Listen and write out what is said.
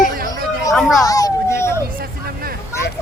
আমরা।